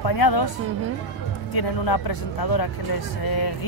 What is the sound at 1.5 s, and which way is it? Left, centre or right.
Speech, left.